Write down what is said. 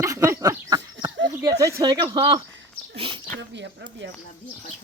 ระเบียบเฉยๆก็พอ ระเบียบระเบียบระเบียบ